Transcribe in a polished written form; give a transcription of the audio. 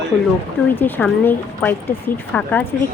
লোক। তো ওই যে সামনে কয়েকটা সিট ফাঁকা আছে।